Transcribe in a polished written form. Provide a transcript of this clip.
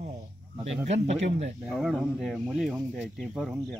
مطلب بینگن پکے ہم دے۔ بینگن ہم دے، مولی ہم دے، ٹیپر ہم دے۔